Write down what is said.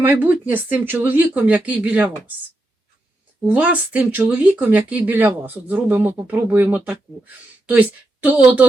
Майбутнє з тим чоловіком, який біля вас. У вас з тим чоловіком, який біля вас. От зробимо, попробуємо таку. Тобто, то, от.